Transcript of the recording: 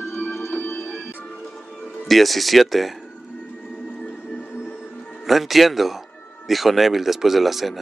17. No entiendo, dijo Neville después de la cena.